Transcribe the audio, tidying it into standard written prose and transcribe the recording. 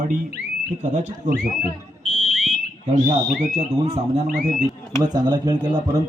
हे कदाचित करू शकतो, कारण ह्या अगोदरच्या दोन सामन्यांमध्ये किंवा चांगला खेळ केला, परंतु.